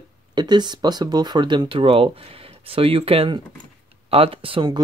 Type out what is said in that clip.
It is possible for them to roll, so you can add some glue.